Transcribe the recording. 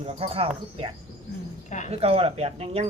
ก็คร่าวๆคือ 8 ค่ะ คือเก่าล่ะ 8 ยัง